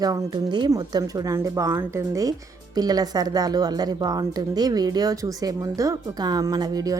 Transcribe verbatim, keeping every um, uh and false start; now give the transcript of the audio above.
ఉంటుంది. మొత్తం చూడండి, బాగుంటుంది. పిల్లల సరదాలు, అల్లరి బాగుంటుంది. వీడియో చూసే ముందు ఒక మన వీడియో.